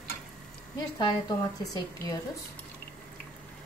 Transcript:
Bir tane domates ekliyoruz.